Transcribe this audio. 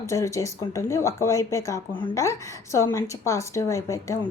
Observe చేసుకుంటుంది, ఒకవైపే కాకుండా. So మంచి పాజిటివ్ వైపు అయితే ఉంటుంది.